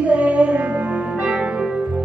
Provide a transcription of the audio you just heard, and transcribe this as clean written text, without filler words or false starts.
There.